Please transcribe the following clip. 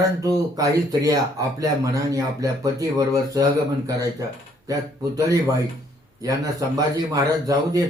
परंतु काही स्त्रिया आपल्या मनाने आपल्या पतीबरोबर सहगमन करायच्या. त्यात पुतळीबाई यांना संभाजी महाराज जाऊ देत.